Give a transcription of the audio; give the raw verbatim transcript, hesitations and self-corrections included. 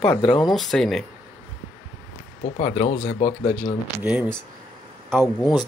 Padrão, não sei, né? Por padrão, os reboques da Dynamic Games, alguns.